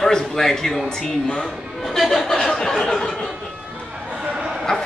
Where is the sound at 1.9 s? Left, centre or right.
Centre.